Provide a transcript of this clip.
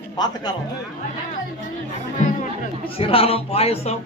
పాతకాలం సిరానం పాయసం.